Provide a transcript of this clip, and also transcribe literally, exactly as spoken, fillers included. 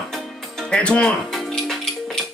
Antoine.